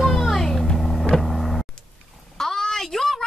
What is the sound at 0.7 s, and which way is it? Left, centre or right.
Vehicle, centre.